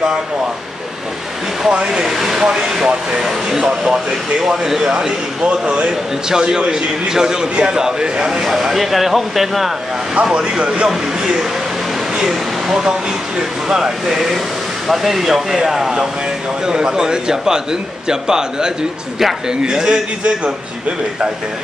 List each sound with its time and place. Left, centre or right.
1.7 s a man's voice: right
5.4 s a man's voice: right; by 9.7 s centre
10.2 s a man's voice: right
10.9 s a man's voice: centre